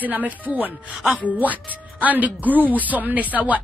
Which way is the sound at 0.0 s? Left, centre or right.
Right.